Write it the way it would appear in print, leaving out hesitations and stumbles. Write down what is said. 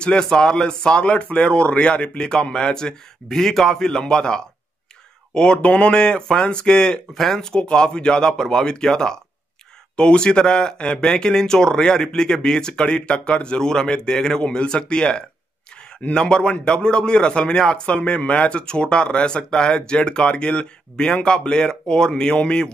पिछले साल Charlotte Flair और रिया रिप्ली का मैच भी काफी लंबा था और दोनों ने फैंस को काफी ज्यादा प्रभावित किया था। तो उसी तरह बेकी लिंच और रिया रिप्ली के बीच कड़ी टक्कर जरूर हमें देखने को मिल सकती है। Number 1, WWE WrestleMania अक्सर में मैच छोटा रह सकता है। जेड कारगिल, बियंका ब्लेयर और नियोमी।